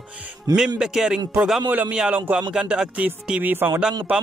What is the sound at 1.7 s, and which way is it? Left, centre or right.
Speech, right.